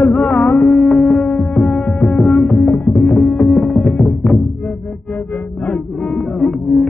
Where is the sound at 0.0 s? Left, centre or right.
Left.